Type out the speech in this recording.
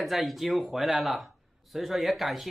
现在已经回来了，所以说也感谢。